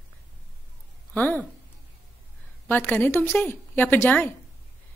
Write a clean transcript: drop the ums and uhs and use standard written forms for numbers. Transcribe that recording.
हाँ, बात करें तुमसे या फिर जाएं?